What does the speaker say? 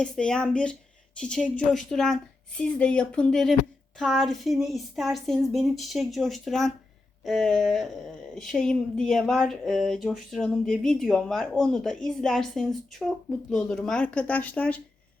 Besleyen bir çiçek coşturan, siz de yapın derim. Tarifini isterseniz benim çiçek coşturan şeyim diye var, coşturanım diye videom var. Onu da izlerseniz çok mutlu olurum arkadaşlar.